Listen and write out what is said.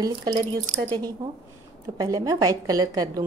Colour use कर रही हूँ, तो पहले मैं वाइट कलर कर लूँगी।